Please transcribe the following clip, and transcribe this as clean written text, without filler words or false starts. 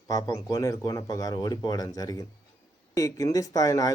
పాపం కోనేరు కోనప్ప గారు ఓడిపోవడం జరిగింది. ఈ కింది స్థాయి నాయకులు.